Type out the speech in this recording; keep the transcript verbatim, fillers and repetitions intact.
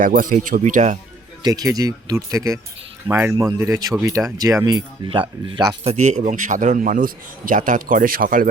একবার সেই ছবিটা দেখিয়েছি দূর থেকে মায়ের মন্দিরের ছবিটা, যে আমি রাস্তা দিয়ে এবং সাধারণ মানুষ যাতায়াত করে সকালবেলা।